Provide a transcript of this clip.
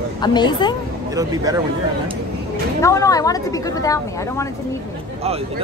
Amazing? It'll be better when you're in there. No, no, I want it to be good without me. I don't want it to need me. Oh, it